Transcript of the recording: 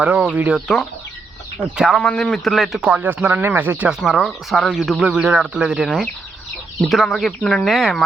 మరో వీడియోతో చాలామంది మిత్రులు అయితే కాల్ చేస్తున్నారండి, మెసేజ్ చేస్తున్నారు, సార్ యూట్యూబ్లో వీడియో ఆడతలేదు అని. మిత్రులందరికీ చెప్తున్నానండి, మా